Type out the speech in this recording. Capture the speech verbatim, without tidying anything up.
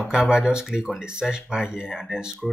On Canva, just click on the search bar here and then scroll.